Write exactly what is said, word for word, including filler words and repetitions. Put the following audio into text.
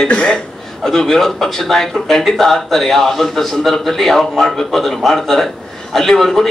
ಇದ್ದೇವೆ. ಅದು ವಿರೋಧ ಪಕ್ಷದ ನಾಯಕರು ಖಂಡಿತ ಆಗ್ತಾರೆ, ಯಾವ ಆಗುವಂತ ಸಂದರ್ಭದಲ್ಲಿ ಯಾವಾಗ ಮಾಡ್ಬೇಕು ಅದನ್ನು ಮಾಡ್ತಾರೆ. ಅಲ್ಲಿವರೆಗೂ.